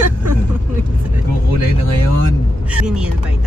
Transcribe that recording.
Nagkukulay na ngayon. Nail bite.